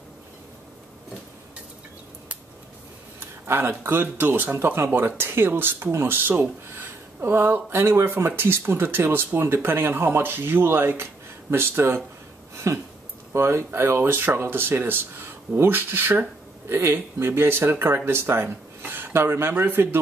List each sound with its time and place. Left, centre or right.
3.2 s speech: right
12.5 s a sound: right
13.3 s speech: right